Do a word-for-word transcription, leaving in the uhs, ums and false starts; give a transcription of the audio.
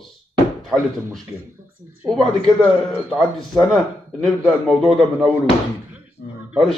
اتحلت المشكلة. وبعد كده تعدي السنة نبدا الموضوع ده من أول وجديد. مم. أنا.